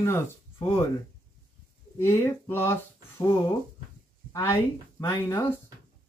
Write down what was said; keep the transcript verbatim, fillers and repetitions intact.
Minus four A plus four I minus.